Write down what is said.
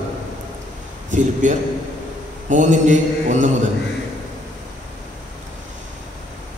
ഫിലിപ്പിയർ 3:1 മുതൽ.